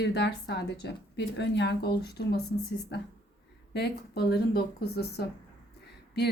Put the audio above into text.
Bir ders sadece. Bir ön yargı oluşturmasın sizde. Ve kupaların dokuzlusu. Bir